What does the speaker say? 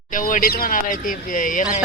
त्या वडीत म्हणाला ते हे नाही.